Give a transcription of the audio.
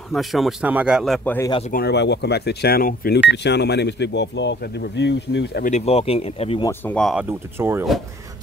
Not sure how much time I got left, but hey, how's it going, everybody? Welcome back to the channel. If you're new to the channel, my name is Big Ball Vlogs. I do reviews, news, everyday vlogging, and every once in a while I do a tutorial.